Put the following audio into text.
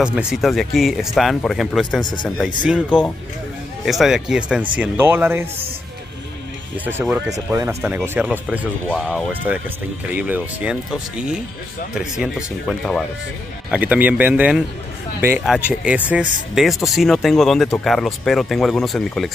Las mesitas de aquí están, por ejemplo, esta en 65, esta de aquí está en 100 dólares. Y estoy seguro que se pueden hasta negociar los precios. Wow, esta de aquí está increíble, 200 y 350 varos. Aquí también venden VHS. De estos sí no tengo dónde tocarlos, pero tengo algunos en mi colección.